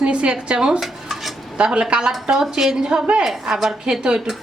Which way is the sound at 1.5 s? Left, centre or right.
Right.